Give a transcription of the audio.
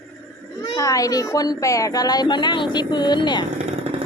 ถ่ายดิคนแปลกอะไรมานั่งที่พื้นเนี่ย